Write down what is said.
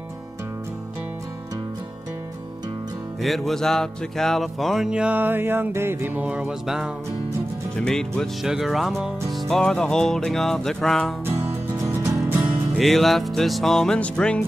It was out to California young Davy Moore was bound, to meet with Sugar Ramos for the holding of the crown. He left his home in Spring.